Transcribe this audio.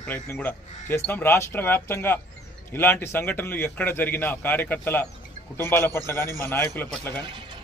ప్రయత్నం కూడా చేస్తాం. రాష్ట్ర వ్యాప్తంగా ఇలాంటి సంఘటనలు ఎక్కడ జరిగినా కార్యకర్తల కుటుంబాల పట్ల కానీ, మా నాయకుల పట్ల కానీ.